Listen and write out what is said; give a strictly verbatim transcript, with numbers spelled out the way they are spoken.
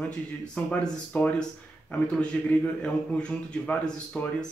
De, são várias histórias. A mitologia grega é um conjunto de várias histórias.